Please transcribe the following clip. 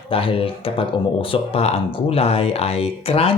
Dahil kapag umuusok pa ang gulay ay crunchy.